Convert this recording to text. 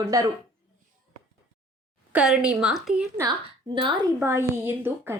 ಕೊಂಡರು. ಕರ್ಣಿ ಮಾತೆಯನ್ನ ನಾರಿಬಾಯಿ ಎಂದು.